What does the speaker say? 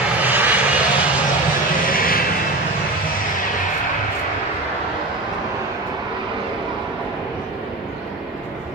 (no speech)